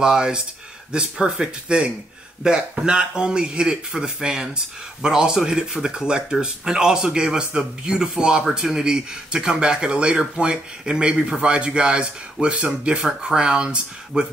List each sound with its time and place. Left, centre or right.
0.0 s speech: centre